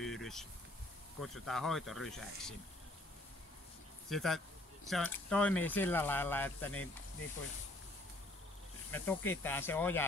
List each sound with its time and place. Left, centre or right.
0.0 s a sound: centre
1.2 s speech: centre
4.1 s speech: centre
8.9 s speech: centre